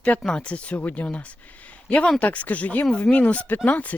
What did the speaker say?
15 сьогодні у нас. Я вам так скажу, їм в мінус 15.